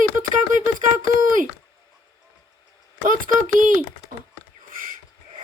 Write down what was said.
Podskakuj, podskakuj! Podskoki! O, już.